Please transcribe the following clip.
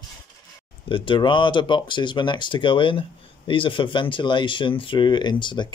The Dorada boxes were next to go in. These are for ventilation through into the